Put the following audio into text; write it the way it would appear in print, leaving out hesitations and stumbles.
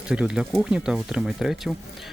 Стелю для кухні та отримай третю.